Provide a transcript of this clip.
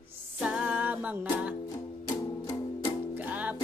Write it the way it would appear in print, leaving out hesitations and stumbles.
Sa mga.